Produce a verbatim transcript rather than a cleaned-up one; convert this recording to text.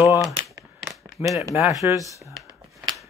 Minute Mashers.